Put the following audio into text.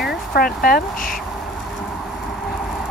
Front bench.